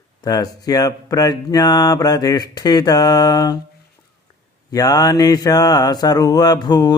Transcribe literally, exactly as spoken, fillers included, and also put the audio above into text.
तस्य प्रज्ञा प्रतिष्ठिता। या निशा सर्वभूतानां।